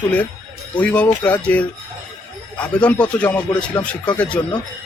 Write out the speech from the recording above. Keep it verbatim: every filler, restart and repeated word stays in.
স্কুলের অভিভাবকরা যে আবেদনপত্র জমা করেছিলাম শিক্ষকের জন্য।